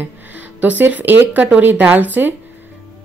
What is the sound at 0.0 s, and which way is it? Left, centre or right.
A woman's voice, right.